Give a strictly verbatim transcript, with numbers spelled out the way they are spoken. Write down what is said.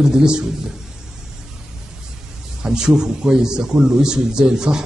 الأسود ده هنشوفه كويس، ده كله أسود زي الفحم.